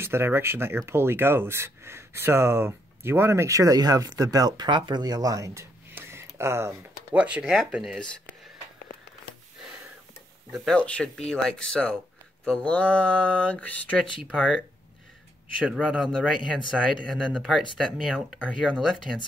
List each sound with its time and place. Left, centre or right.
0.0 s speech: right
5.9 s a sound: right
7.2 s speech: centre
10.7 s speech: centre
15.6 s speech: centre
16.0 s speech: centre